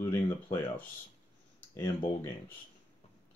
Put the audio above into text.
The playoffs and bowl games.